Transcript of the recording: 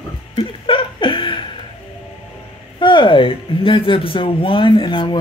Alright, that's episode 1, and I will